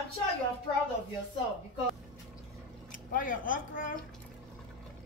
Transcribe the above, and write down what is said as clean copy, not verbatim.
I'm sure you're proud of yourself because pour your okra.